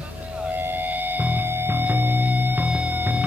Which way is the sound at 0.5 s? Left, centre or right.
Right.